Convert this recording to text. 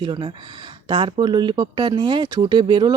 না। তারপর ললিপপটা নিয়ে ছুটে বেরোলো।